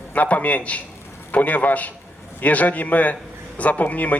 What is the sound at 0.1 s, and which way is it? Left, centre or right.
A man's voice, left.